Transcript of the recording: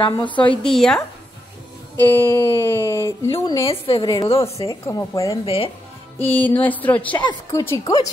Estamos hoy día, lunes, febrero 12, como pueden ver, y nuestro chef Cuchi Cuchi.